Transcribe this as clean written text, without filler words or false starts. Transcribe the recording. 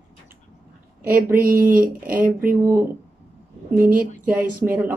Every minute, guys, meron.